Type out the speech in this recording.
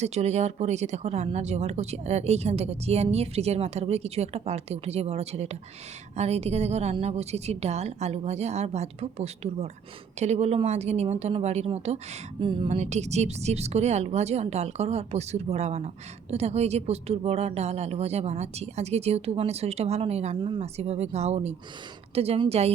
চলে যাওয়ার পর এই যে দেখো রান্নার জোগাড় করছি। আর এইখান থেকে চেয়ার নিয়ে ফ্রিজের মাথার উপরে কিছু একটা পাড়তে উঠেছে বড় ছেলেটা। আর এইদিকে দেখো রান্না বসেছি ডাল, আলু ভাজা আর ভাজবো পোস্তুর বড়া। ছেলে বললো, মা আজকে নিমন্ত্রণ বাড়ির মতো মানে ঠিক চিপস চিপস করে আলু ভাজো আর ডাল করো আর পোস্তুর বড়া বানাও। তো দেখো এই যে পোস্তুর বড়া, ডাল, আলু ভাজা বানাচ্ছি। আজকে যেহেতু মানে শরীরটা ভালো নেই, রান্নার না সেভাবে গাও নেই, তো যেমন যাই।